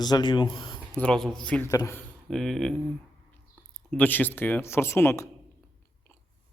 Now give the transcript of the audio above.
Залью зразу в фільтр до чистки форсунок.